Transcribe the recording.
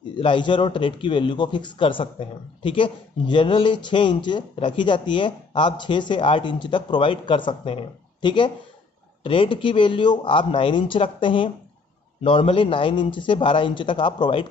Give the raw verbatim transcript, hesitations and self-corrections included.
Riser और trade की value को फिक्स कर सकते हैं। ठीक है, जनरली छः इंच रखी जाती है, आप छः से आठ इंच तक प्रोवाइड कर सकते हैं। ठीक है, ट्रेड की वैल्यू आप नाइन इंच रखते हैं, normally nine inch से बारह इंच तक आप प्रोवाइड।